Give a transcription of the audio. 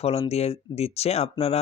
ফলন দিয়ে দিচ্ছে। আপনারা।